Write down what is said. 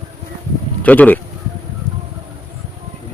ചോദിച്ചോട്.